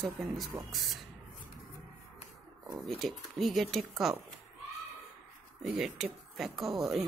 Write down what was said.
Open this box. Oh, we get a cow. We get a pack cover.